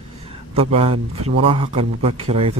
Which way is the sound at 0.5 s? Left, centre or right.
Centre.